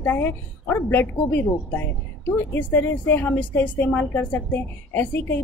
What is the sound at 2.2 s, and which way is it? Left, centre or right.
A woman's voice, left.